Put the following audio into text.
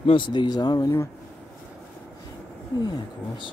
Most of these are, anyway. Yeah, of course.